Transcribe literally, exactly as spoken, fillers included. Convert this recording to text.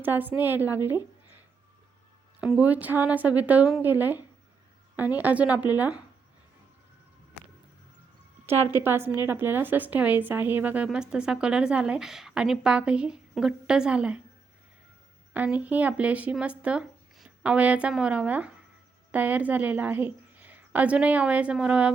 चाचणी यायला लागली. गूळ छान असा वितळून गेला आहे आणि अजून आपल्याला चार ते पाच मिनिट आपल्याला असंच ठेवायचं आहे. बघा, मस्त असा कलर झाला आहे आणि पाकही घट्ट झाला आहे आणि ही आपली अशी मस्त आवळ्याचा मोरावळा तयार झालेला आहे. अजूनही आवळ्याचा मोरावळा.